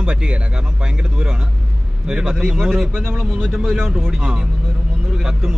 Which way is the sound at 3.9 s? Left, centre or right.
Centre.